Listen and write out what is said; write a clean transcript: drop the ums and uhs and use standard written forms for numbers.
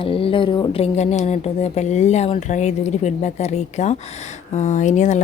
നല്ലൊരു ഡ്രിങ്ക് തന്നെയാണ് കേട്ടോ ഇത്. അപ്പോൾ എല്ലാവരും ട്രൈ ചെയ്ത് നോക്കിയിട്ട് ഫീഡ്ബാക്ക് അറിയിക്കുക. ഇനിയും നല്ല.